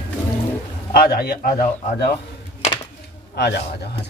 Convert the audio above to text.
आ जाइए, आ जाओ, आ जाओ, आ जाओ, आ जाओ, आ जाओ।